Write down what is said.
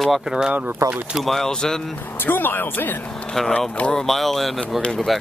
We're walking around, we're probably 2 miles in. 2 miles in? I don't know, we're a mile in and we're gonna go back.